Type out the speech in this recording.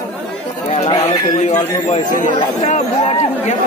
খেলা ভালো খেললি অল্প বয়সে।